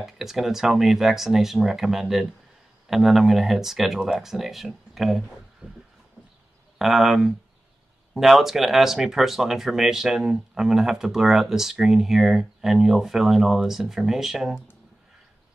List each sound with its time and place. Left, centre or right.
0.0 s speech: centre
5.6 s vehicle: centre
6.8 s speech: centre